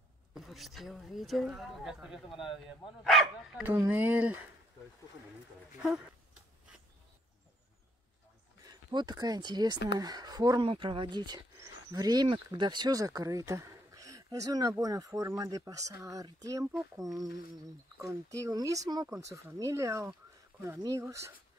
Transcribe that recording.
Вот что я увидела. Туннель. Вот такая интересная форма проводить время, когда все закрыто. Es una buena forma de pasar tiempo contigo mismo, con su familia o con amigos.